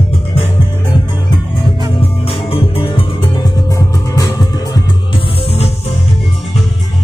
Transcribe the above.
(no speech)